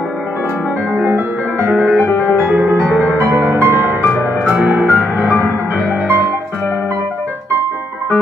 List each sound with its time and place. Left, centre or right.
0.9 s music: right